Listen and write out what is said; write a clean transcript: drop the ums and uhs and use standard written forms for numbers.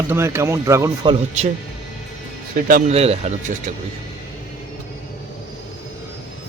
মাধ্যমে কেমন ড্রাগন ফল হচ্ছে সেটা আপনাদের দেখানোর চেষ্টা করি।